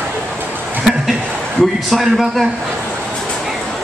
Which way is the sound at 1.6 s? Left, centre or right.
Centre.